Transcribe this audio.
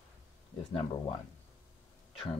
is number 1. Term